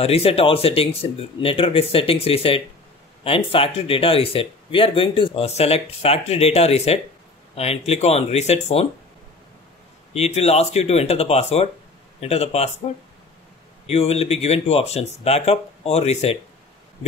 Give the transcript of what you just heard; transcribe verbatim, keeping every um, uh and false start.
Reset all settings, network settings reset, and factory data reset. We are going to uh, select factory data reset and click on reset phone. It will ask you to enter the password. Enter the password. You will be given two options, backup or reset.